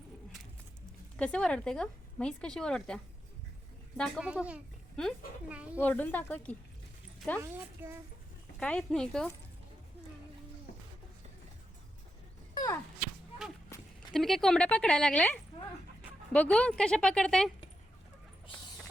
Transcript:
कसे ओरडते ग म्हैस? कशी ओरडत्या? दाखव बघू. हं? ओरडून दाखव की. का काय येत नाही ग? तुम्ही काय कोंबड्या पकडायला लागलाय? बघू कशा पकडताय.